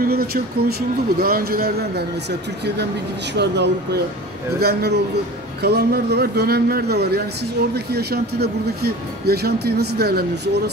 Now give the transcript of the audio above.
Da çok konuşuldu bu. Daha öncelerden de hani mesela Türkiye'den bir gidiş vardı Avrupa'ya. Evet. Gidenler oldu. Kalanlar da var, dönenler de var. Yani siz oradaki yaşantıyla buradaki yaşantıyı nasıl değerlendiriyorsunuz? Orası